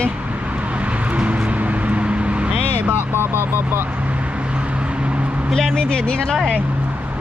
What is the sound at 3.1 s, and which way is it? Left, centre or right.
Speech, right.